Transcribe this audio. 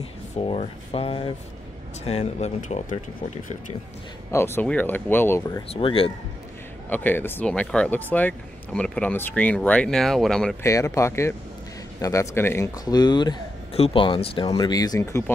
4, 5, 10, 11, 12, 13, 14, 15. Oh, so we are like well over, so we're good. Okay, this is what my cart looks like. I'm gonna put on the screen right now what I'm gonna pay out of pocket. Now that's gonna include coupons. Now I'm gonna be using coupons.